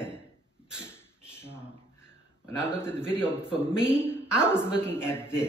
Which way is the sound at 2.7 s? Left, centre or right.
Centre.